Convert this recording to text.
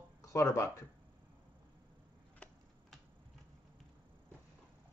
Clutterbuck.